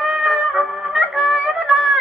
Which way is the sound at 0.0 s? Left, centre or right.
Centre.